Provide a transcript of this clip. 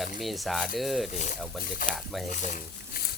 อนเมษาเด้อนี่เอาบรรยากาศมาให้เบิ่ง